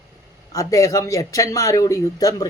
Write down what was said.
അദ്ദേഹം യക്ഷന്മാരോട് യുദ്ധം.